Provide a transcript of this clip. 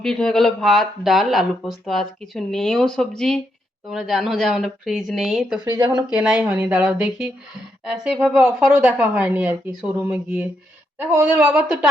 Complete হয়ে গেল ভাত, ডাল, আলু পোস্ত। আজ কিছু নেইও সবজি, তোমরা জানো যে আমাদের ফ্রিজ নেই, তো ফ্রিজ এখনও কেনাই হয়নি, দাঁড়াও দেখি। সেইভাবে অফারও দেখা হয়নি আর কি শোরুমে গিয়ে। দেখো ওদের বাবার তো।